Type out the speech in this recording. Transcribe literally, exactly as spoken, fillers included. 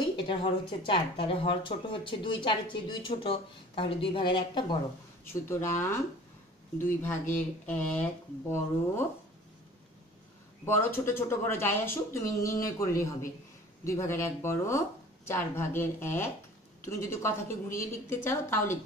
এটার হর হচ্ছে চার, তাহলে হর ছোট হচ্ছে দুই, চারের চেয়ে দুই ছোট, তাহলে দুই ভাগের একটা বড়। সুতরাং দুই ভাগের এক বড়, বড় ছোট ছোট বড় যাই আসুক তুমি নির্ণয় করলেই হবে। দুই ভাগের এক বড়, চার ভাগের এক। তুমি যদি কথাকে ঘুরিয়ে লিখতে চাও তাও লিখতে।